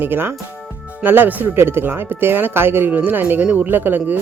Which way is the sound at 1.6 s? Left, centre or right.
Right.